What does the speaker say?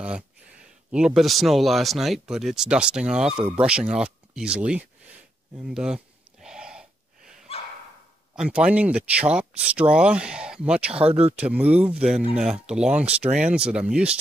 A little bit of snow last night, but it's dusting off or brushing off easily. And I'm finding the chopped straw much harder to move than the long strands that I'm used